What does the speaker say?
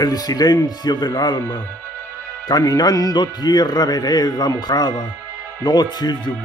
El silencio del alma, caminando tierra vereda mojada, noches.